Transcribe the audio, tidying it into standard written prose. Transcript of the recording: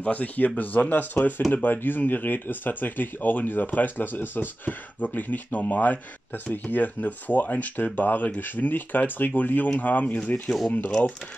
Was ich hier besonders toll finde bei diesem Gerät ist tatsächlich, auch in dieser Preisklasse ist das wirklich nicht normal, dass wir hier eine voreinstellbare Geschwindigkeitsregulierung haben. Ihr seht hier oben drauf,